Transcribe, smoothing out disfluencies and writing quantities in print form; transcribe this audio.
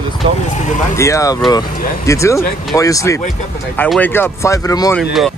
The storm yesterday night? Yeah, bro. Yeah? You too? Check, yeah. Or you sleep? I wake up and I wake up 5 in the morning, bro.